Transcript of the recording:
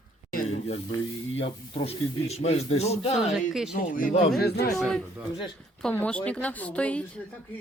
Якби і я трошки більш-менш десь Ну да, Вже кишечку і, ну, і ти вже знаєш, себе, да. ти вже ж Помощник наш стоїть.